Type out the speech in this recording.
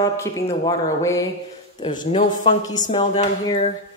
Keeping the water away. There's no funky smell down here.